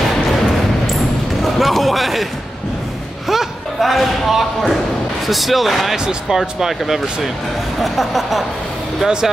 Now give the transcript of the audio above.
No way. That is awkward. This is still the nicest parts bike I've ever seen. It does have